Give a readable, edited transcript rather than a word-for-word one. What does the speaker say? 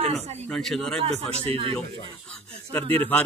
Non ci darebbe fastidio per dire fare.